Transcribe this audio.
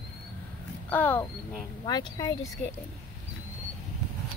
Oh man, why can't I just get in?